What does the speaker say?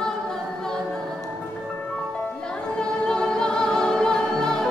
La la la la.